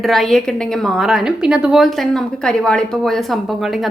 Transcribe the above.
Dry ഒക്കെ ഉണ്ടെങ്കിൽ മാറാനും, പിന്നെ അതുപോലെ തന്നെ നമുക്ക് കരിവാളിപ്പ് പോലെ സംഭവങ്ങളുണ്ടെങ്കിൽ.